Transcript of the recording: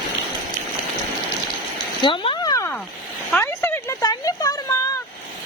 ஏம்மா, ஐஸ் வீட்டுல தண்ணி பாருமா.